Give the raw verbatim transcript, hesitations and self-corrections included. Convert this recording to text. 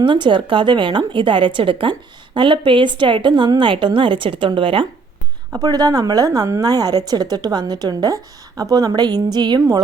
ഒന്നും ചേർക്കാതെ വേണം ഇത് അരച്ചെടുക്കാൻ. നല്ല പേസ്റ്റായിട്ട് നന്നായിട്ടൊന്ന് അരച്ചെടുത്തുകൊണ്ട് വരാം. അപ്പോൾ ഇതാ നമ്മൾ നന്നായി അരച്ചെടുത്തിട്ട് വന്നിട്ടുണ്ട്. അപ്പോൾ നമ്മുടെ ഇഞ്ചിയും മുളകും.